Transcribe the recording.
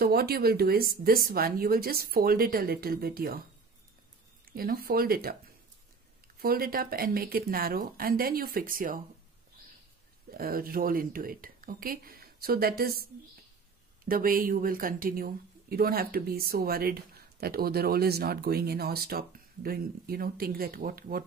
So what you will do is, this one, you will just fold it a little bit here, you know, fold it up. Fold it up and make it narrow, and then you fix your roll into it. Okay, so that is the way you will continue. You don't have to be so worried that, oh, the roll is not going in, or stop doing, you know, think that what